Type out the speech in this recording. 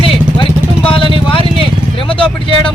వారి కుటుంబాలని వారిని శ్రమ దోపిడీ చేయడం.